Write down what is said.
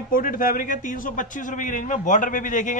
Imported fabric है, 325 रुपए की रेंज में। बॉर्डर पे भी देखेंगे।